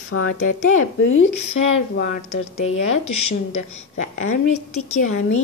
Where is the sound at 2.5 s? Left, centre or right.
Left.